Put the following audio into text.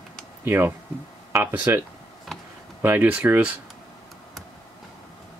You know, opposite when I do screws.